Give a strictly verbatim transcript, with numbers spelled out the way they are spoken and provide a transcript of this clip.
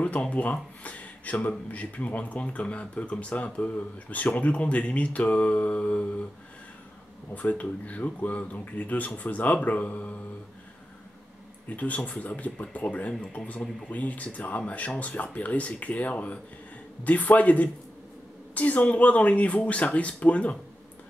L'autre en bourrin. J'ai pu me rendre compte comme un peu comme ça, un peu. Je me suis rendu compte des limites euh, en fait euh, du jeu, quoi. Donc les deux sont faisables. Euh, les deux sont faisables, il n'y a pas de problème. Donc en faisant du bruit, et cetera. Machin, on se fait repérer, c'est clair. Euh, des fois, il y a des petits endroits dans les niveaux où ça respawn.